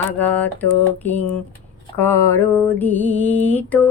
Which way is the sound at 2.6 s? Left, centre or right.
Centre.